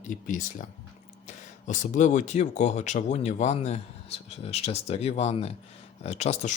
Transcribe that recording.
і після. Особливо ті, в кого чавунні ванни, ще старі ванни, часто.